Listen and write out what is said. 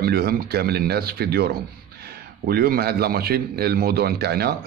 يستعملوهم كامل الناس في ديورهم. واليوم هاد la machine الموضوع نتاعنا.